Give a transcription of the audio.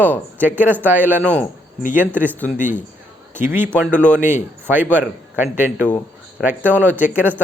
చక్కెర స్థాయిలను నియంత్రిస్తుంది. కివీ పండులోని ఫైబర్ కంటెంట్ రక్తంలో చక్కెర.